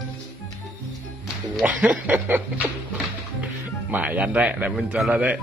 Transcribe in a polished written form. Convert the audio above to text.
Wah. Lumayan rek, lek mencolot rek.